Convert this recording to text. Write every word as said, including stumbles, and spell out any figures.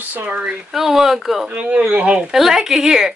Sorry. I don't wanna go. I don't wanna go home. I like it here.